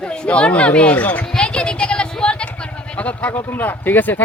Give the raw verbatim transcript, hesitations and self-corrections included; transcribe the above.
এই যে দিকটা গেলে শুয়ার দেখতে পারবে। আচ্ছা, থাকো তোমরা। ঠিক আছে।